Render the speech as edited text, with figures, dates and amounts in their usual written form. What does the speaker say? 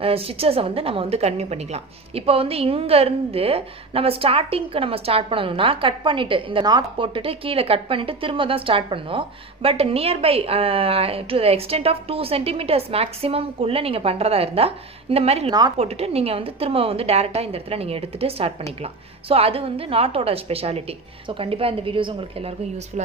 ஸ்டிச்சஸை வந்து நம்ம வந்து கன்டினியூ பண்ணிக்கலாம். இப்போ வந்து இங்கேருந்து நம்ம ஸ்டார்டிங்க்கு நம்ம ஸ்டார்ட் பண்ணணும்னா கட் பண்ணிவிட்டு இந்த நாட் போட்டுட்டு கீழே கட் பண்ணிவிட்டு திரும்ப தான் ஸ்டார்ட் பண்ணணும். But nearby to the extent of 2 centimetres மேக்ஸிமம்குள்ளே நீங்கள் பண்ணுறதா இருந்தால் இந்த மாதிரி நாட் போட்டுட்டு நீங்கள் வந்து திரும்ப வந்து டேரெக்டாக இந்த இடத்துல நீங்கள் எடுத்துகிட்டு ஸ்டார்ட் பண்ணிக்கலாம். ஸோ அது வந்து நாட்டோட ஸ்பெஷாலிட்டி. ஸோ கண்டிப்பாக இந்த வீடியோஸ் உங்களுக்கு எல்லாருக்கும் யூஸ்ஃபுல்லாக.